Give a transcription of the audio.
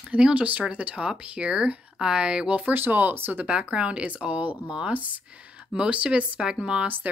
I think I'll just start at the top here. Well, first of all, so the background is all moss. Most of it's sphagnum moss.